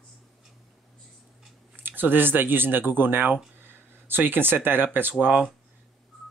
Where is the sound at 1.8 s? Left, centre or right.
Right.